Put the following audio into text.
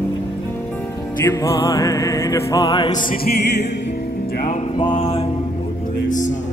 Do you mind if I sit here down by your graveside?